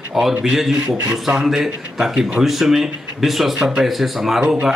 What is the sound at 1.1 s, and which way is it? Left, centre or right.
Speech, right.